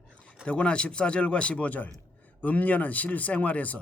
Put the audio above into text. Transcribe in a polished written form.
더구나 14절과 15절 음녀는 실생활에서.